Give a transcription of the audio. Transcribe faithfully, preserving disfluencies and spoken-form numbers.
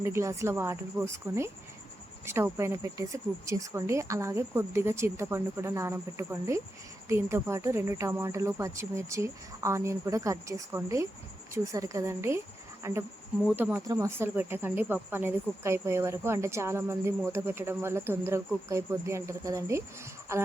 రెండు గ్లాసుల వాటర్ పోసుకొని స్టవ్ పైన పెట్టేసి కుక్ చేసుకోండి. అలాగే కొద్దిగా చింతపండు కూడా నానబెట్టుకోండి. దీంతోపాటు రెండు టమాటాలు, పచ్చిమిర్చి, ఆనియన్ కూడా కట్ చేసుకోండి. చూసారు కదండి, అంటే మూత మాత్రం అస్సలు పెట్టకండి పప్పు అనేది కుక్ అయిపోయే వరకు. అంటే చాలామంది మూత పెట్టడం వల్ల తొందరగా కుక్ అయిపోద్ది అంటారు కదండి, అలా.